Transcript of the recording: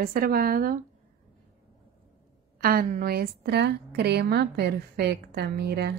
Reservado a nuestra crema perfecta, mira.